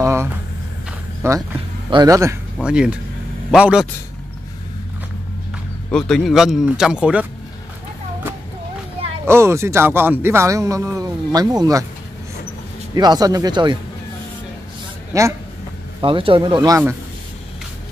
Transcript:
Đấy, đây đất này, mọi nhìn bao đất, ước tính gần 100 khối đất. Ừ, xin chào con, đi vào đi, máy mua người. Đi vào sân trong kia chơi nhá. Vào cái chơi với đội loan này.